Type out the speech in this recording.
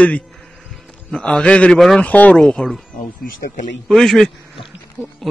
دي، نو هغه غریبانان خور وخړو. او سویشته کلی. پوه شوې؟